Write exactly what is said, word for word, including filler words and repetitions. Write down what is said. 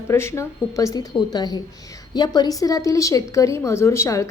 प्रश्न उपस्थित होत आहे. या परिसरातील शेतकरी, मजूर, शाळकरी.